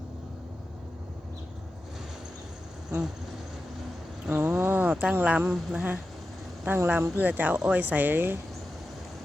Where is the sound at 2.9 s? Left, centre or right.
Centre.